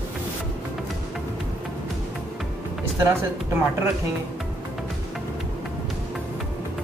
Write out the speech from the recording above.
इस तरह से टमाटर रखेंगे।